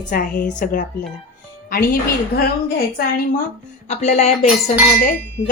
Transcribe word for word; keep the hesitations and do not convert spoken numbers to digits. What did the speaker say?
आहे हे सगळं आपल्याला आणि हे विरघळवून घ्यायचं आणि मग आपल्याला या बेसनमध्ये.